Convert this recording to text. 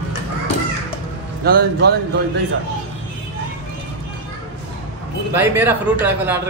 ज़्यादा दही सर। भाई मेरा fruit trifle order.